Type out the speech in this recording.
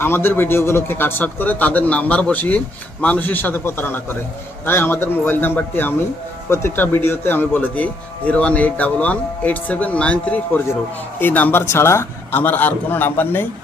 আমাদের ভিডিওগুলোকে কাটসাট করে তাদের নাম্বার বসিয়ে মানুষের সাথে প্রতারণা করে। তাই আমাদের মোবাইল নাম্বারটি আমি প্রত্যেকটা ভিডিওতে আমি বলে দিই, 01811879340। এই নাম্বার ছাড়া আমার আর কোনো নাম্বার নেই।